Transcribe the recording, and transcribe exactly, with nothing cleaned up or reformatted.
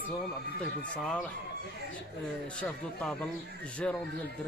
عبد اللطيف بن صالح، chef de table، gérant ديال.